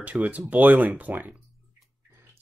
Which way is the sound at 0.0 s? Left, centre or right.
Right.